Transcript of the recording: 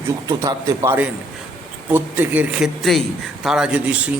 যুক্ত থাকতে পারেন। প্রত্যেকের ক্ষেত্রেই তারা যদি সিংহ।